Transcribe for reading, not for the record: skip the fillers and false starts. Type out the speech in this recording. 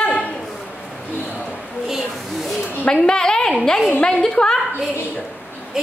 Mạnh mẽ lên, nhanh, mạnh, dứt khoát.